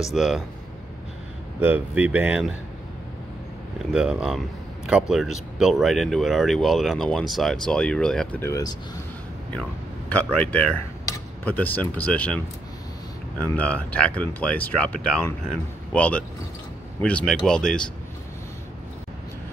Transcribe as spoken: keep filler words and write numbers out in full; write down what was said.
The the V-band and the um, coupler just built right into it, already welded on the one side, so all you really have to do is, you know, cut right there, put this in position, and uh, tack it in place, drop it down, and weld it. We just M I G weld these.